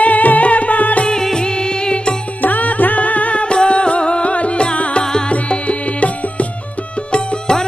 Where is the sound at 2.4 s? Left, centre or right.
Left.